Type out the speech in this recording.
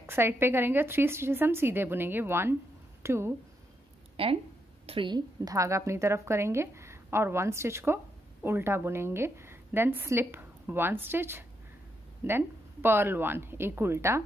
Side पे करेंगे, 3 stitches हम सीधे बुनेंगे, 1 2 एंड 3। धागा अपनी तरफ करेंगे और 1 स्टिच को उल्टा बुनेंगे, then slip 1 stitch, then purl 1, एक उल्टा।